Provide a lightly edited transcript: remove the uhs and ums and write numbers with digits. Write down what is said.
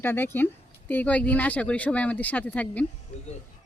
দেখেন। তো এই কয়েকদিন আশা করি সবাই আমাদের সাথে থাকবেন।